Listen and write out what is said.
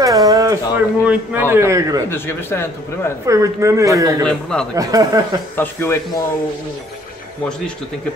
Foi muito na negra. Ainda joguei bastante o primeiro. Foi muito na negra. Mas não me lembro nada. Sabes que eu é como os discos, eu tenho que